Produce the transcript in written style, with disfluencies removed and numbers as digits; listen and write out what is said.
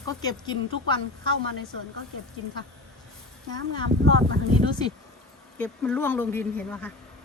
ก็เก็บกินทุกวันเข้ามาในสวนก็เก็บกินค่ะ งามงามรอดมาทางนี้ดูสิ เก็บมันร่วงลงดินเห็นไหมคะ